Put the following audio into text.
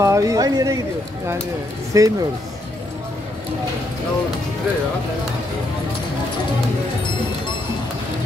Mavi Aynı yere gidiyor. Yani sevmiyoruz. Ya oğlum titre ya.